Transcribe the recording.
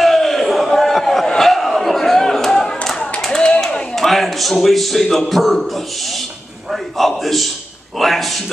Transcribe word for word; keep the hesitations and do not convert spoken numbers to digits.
Hallelujah. Man, so we see the purpose of this last